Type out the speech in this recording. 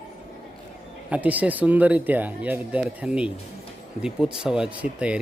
अतिशय सुंदररित्या या विद्यार्थ्यांनी दीपोत्सवाची तयारी.